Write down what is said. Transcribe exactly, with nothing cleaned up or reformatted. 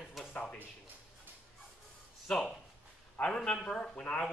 What salvation is. So, I remember when I